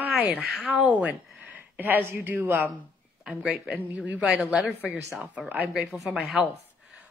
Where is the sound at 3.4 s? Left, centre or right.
Centre.